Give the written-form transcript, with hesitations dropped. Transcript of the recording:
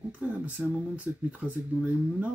Au contraire, c'est un moment de cette mitrazek dans la Emouna.